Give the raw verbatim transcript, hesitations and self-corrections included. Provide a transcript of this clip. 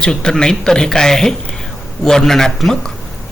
उत्तर नाही, तर हे काय आहे? वर्णनात्मक.